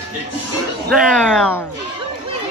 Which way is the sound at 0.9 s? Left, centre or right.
Centre.